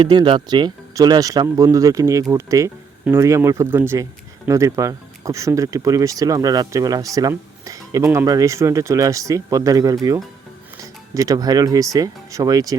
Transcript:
দিন রাত্রে চলে আসলাম বন্ধুদেরকে নিয়ে ঘুরতে নড়িয়া মুলফতগঞ্জে নদীর পাড়। খুব সুন্দর একটি পরিবেশ ছিল। আমরা রাত্রেবেলা আসছিলাম এবং আমরা রেস্টুরেন্টে চলে আসছি পদ্মা রিভার ভিউ, যেটা ভাইরাল হয়েছে, সবাই চিনে।